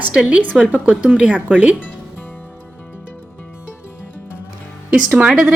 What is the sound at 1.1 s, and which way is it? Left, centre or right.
Speech, right.